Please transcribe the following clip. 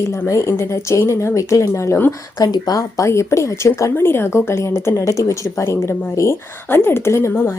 இல்லாமல் இந்த செயினை நான் வைக்கலனாலும் கண்டிப்பாக அப்பா எப்படியாச்சும் கண்மணி ராகவ் கல்யாணத்தை நடத்தி வச்சிருப்பாருங்கிற மாதிரி அந்த இடத்துல நம்ம.